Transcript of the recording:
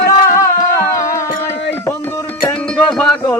নাই। বন্ধুর টেঙ্গ পাগল।